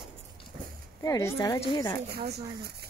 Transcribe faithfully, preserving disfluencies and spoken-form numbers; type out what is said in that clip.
There it is, Della. Do you hear that? How do I look?